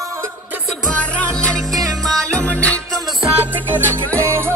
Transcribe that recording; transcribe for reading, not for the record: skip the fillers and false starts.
10-12 लड़के मालूम नहीं तुम साथ के रखते हो।